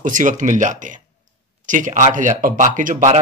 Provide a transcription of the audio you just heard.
उसी वक्त मिल जाते हैं, ठीक है, 8,000। और बाकी जो 12